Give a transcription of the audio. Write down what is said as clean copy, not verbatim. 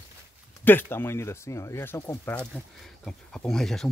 Desse tamanho nele assim, ó. Eles já são comprados, né? Rapaz, um já são.